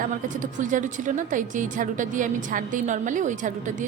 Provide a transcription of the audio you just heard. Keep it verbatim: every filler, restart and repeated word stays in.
আমার কাছে তো ফুল ঝাড়ু ছিল না, তাই যেই ঝাড়ুটা দিয়ে আমি ঝাড় দিই নর্মালি, ওই ঝাড়ুটা দিয়ে।